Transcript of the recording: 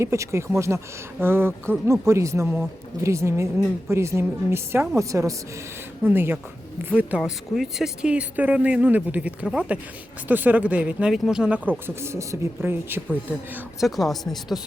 Ліпочка, їх можна ну, по-різному, ну, по різним місцям. Оце вони як витаскуються з тієї сторони. Ну, не буду відкривати. 149, навіть можна на кроксик собі причепити. Це класний.